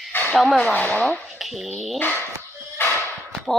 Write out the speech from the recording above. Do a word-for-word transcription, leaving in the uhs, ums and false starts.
တောင်းပန်ပါတယ်ပေါ့နော်။ Okay.